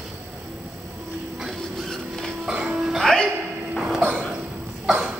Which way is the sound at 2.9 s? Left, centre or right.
Centre.